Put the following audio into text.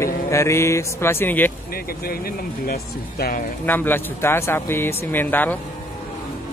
Dari sebelah sini nggih. Ini kecil ini 16 juta. 16 juta sapi simental.